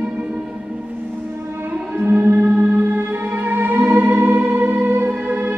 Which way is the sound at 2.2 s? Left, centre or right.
Right.